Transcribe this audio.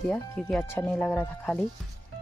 दिया क्योंकि अच्छा नहीं लग रहा था खाली।